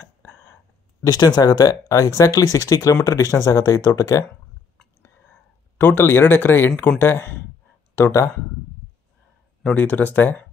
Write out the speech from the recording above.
Distance ಆಗುತ್ತೆ. Exactly 60 kilometre distance ಆಗುತ್ತೆ ಈ ತೋಟಕ್ಕೆ. ಟೋಟಲ್ 2 ಎಕರೆ 8 ಗುಂಟೆ ತೋಟ. ನೋಡಿ, ಇದು ರಸ್ತೆ.